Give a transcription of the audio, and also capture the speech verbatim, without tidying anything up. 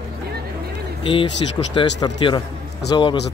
И всичко ще стартира. Залога за